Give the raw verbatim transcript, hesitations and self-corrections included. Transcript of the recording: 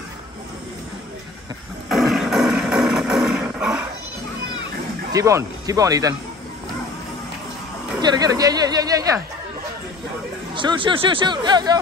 Keep going, keep going, Ethan. Get it, get it, yeah, yeah, yeah, yeah, yeah. Shoot, shoot, shoot, shoot, yeah, go.